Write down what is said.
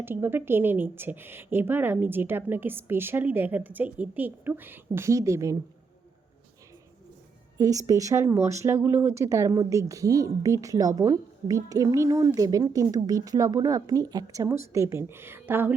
ঠিকভাবে টেনে নিচ্ছে। এবার আমি যেটা আপনাকে স্পেশালি দেখাতে চাই, এতে একটু ঘি দেবেন। এই স্পেশাল মশলাগুলো হচ্ছে তার মধ্যে ঘি, বিট লবণ, বিট এমনি নুন দেবেন, কিন্তু বিট লবণও আপনি 1 চামচ দেবেন, তাহলে।